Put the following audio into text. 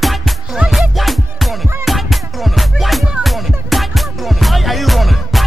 Running? Running? Running? Running? Why are you running?